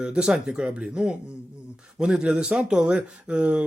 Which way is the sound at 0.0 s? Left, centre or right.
Centre.